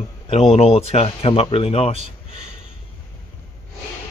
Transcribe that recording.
And all in all, it's come up really nice.